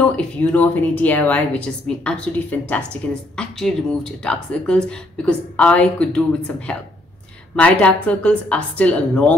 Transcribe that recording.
If you know of any DIY which has been absolutely fantastic and has actually removed your dark circles, because I could do with some help. My dark circles are still a long